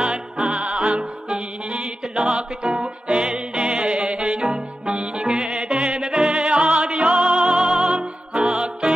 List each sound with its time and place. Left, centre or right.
0.0 s music: right